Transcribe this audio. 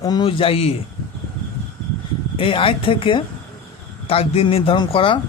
অনুযায়ী। এই আয়াত থেকে তাকদির নির্ধারণ করা।